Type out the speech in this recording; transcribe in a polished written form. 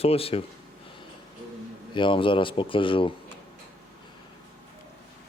Насосів. Я вам зараз покажу.